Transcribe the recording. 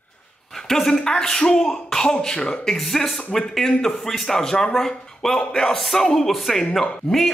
Does an actual culture exist within the freestyle genre? Well, there are some who will say no. Me,